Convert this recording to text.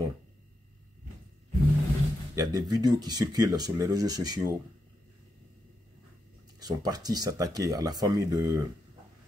Il y a des vidéos qui circulent sur les réseaux sociaux qui sont partis s'attaquer à la famille de.